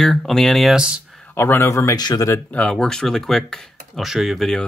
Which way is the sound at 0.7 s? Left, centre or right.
Centre.